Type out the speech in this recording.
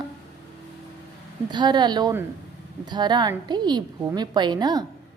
ధరలోన్, ధర అంటే ఈ భూమిపైన.